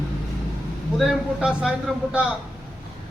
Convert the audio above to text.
ఉదయం పూట, సాయంత్రం పూట.